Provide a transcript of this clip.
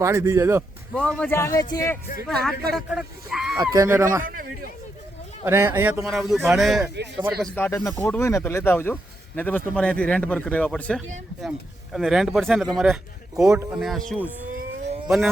પાણી થઈ જાય જો. બહુ મજા આવે છે, પણ હાથ કડક કડક. આ કેમેરામાં. અને અહીંયા તમારે આ બધું ભાડે, તમારી પાસે આ ટાઈપના કોટ હોય ને તો લેતા આવજો, નહીં તો બસ તમારે અહીંયાથી રેન્ટ પર લેવા પડશે એમ. અને રેન્ટ પર છે ને તમારે કોટ અને આ શૂઝ બંને.